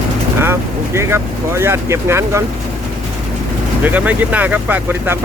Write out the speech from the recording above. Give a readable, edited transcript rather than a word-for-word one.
โอเคครับ ขออนุญาตเก็บงานก่อน เจอกันใหม่คลิปหน้าครับ ฝากกดติดตาม